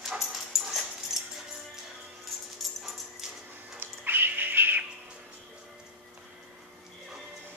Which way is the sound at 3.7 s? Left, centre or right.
Right.